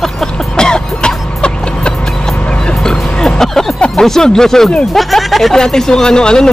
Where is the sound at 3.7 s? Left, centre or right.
Left.